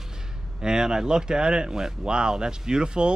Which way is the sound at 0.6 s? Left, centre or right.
Centre.